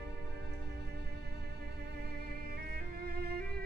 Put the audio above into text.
(no speech)